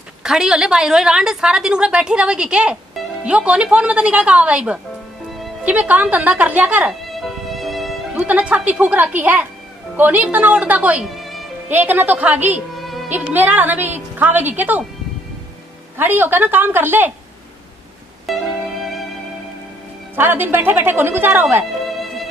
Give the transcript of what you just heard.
खड़ी हो ले भाई रोई रांड, सारा दिन उरे बैठी रहेगी के? यो कोनी फोन में तो निकल का आवे इब कि मैं काम धंधा कर लिया कर। तू तना छाती फूक रखी है, कोनी इतना उठता कोई। एक ना तो खागी, इब मेरा ना भी खावेगी के तू? खड़ी होकर ना काम कर ले, सारा दिन बैठे बैठे कोनी गुजारा होवे।